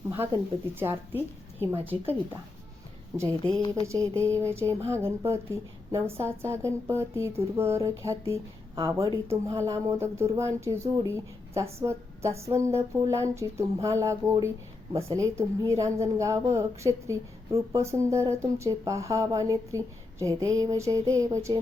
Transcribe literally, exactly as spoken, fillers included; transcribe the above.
महागणपतीची आरती ही माझी कविता. जय देव जय देव जय महागणपती, नवसाचा गणपती दुर्वर ख्याती. आवडी तुम्हाला मोदक दुर्वांची जोडी, जास्व जास्वंद फुलांची तुम्हाला गोडी. बसले तुम्ही रांजणगाव क्षेत्री, रूप सुंदर तुमचे पाहावा नेत्री. जय देव जय देव जय.